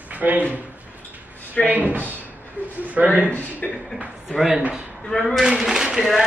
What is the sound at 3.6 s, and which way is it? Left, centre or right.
Speech, left.